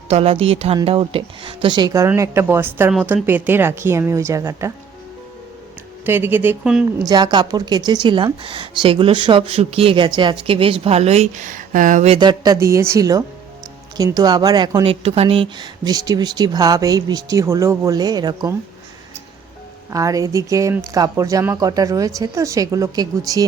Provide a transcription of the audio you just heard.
তলা দিয়ে ঠান্ডা ওঠে, তো সেই কারণে একটা বস্তার মতন পেতে রাখি আমি ওই জায়গাটা। তো এদিকে দেখুন যা কাপড় কেচেছিলাম সেগুলো সব শুকিয়ে গেছে। আজকে বেশ ভালোই ওয়েদারটা দিয়েছিল, কিন্তু আবার এখন একটুখানি বৃষ্টি বৃষ্টি ভাব, এই বৃষ্টি হলো বলে এরকম। আর এদিকে কাপড় জামা কটা রয়েছে, তো সেগুলোকে গুছিয়ে।